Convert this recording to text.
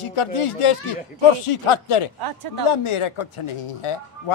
कर दी इस देश की कुर्सी खातर। अच्छा, बोला मेरे कुछ नहीं है।